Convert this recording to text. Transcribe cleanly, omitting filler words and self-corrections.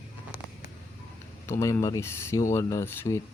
To my Maris, you are the sweet.